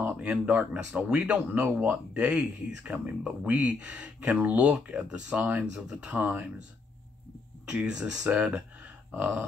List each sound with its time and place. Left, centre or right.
0.0 s speech: right
7.9 s speech: centre
8.3 s speech: right
9.1 s speech: right